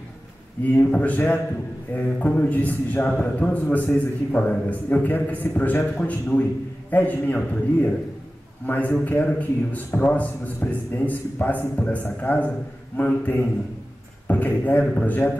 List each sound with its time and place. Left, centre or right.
0.8 s a man's voice: centre
3.9 s a man's voice: centre